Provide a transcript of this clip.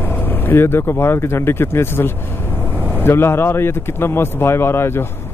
ये देखो भारत की झंडी कितनी अच्छी से जब लहरा रही है तो कितना मस्त वाइब आ रहा है जो।